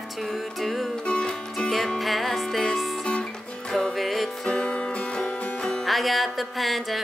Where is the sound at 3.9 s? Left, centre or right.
Centre.